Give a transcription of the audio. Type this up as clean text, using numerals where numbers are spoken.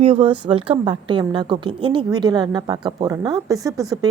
Viewers, welcome back to Yamuna cooking. இன்றைக்கி வீடியோவில் என்ன பார்க்க போகிறோன்னா, பிசு பிசுப்பே.